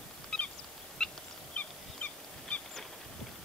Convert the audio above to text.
(no speech)